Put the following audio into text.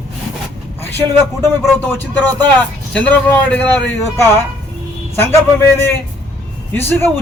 యాక్చువల్గా కూటమి ప్రభుత్వం వచ్చిన తర్వాత చంద్రబాబు నాయుడు గారి యొక్క సంకల్పం ఏది? ఇసుక.